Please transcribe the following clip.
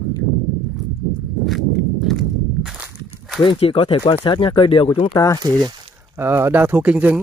Quý anh chị có thể quan sát nhé, cây điều của chúng ta thì đang thu kinh doanh.